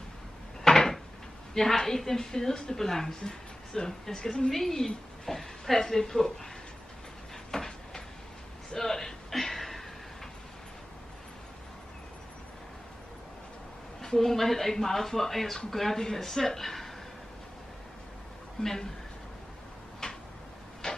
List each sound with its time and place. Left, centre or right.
0.7 s cupboard open or close: centre
1.5 s a woman's voice: centre
4.5 s a woman's voice: centre
7.5 s a sound: centre
14.0 s a woman's voice: centre
18.6 s a woman's voice: centre
20.0 s a sound: centre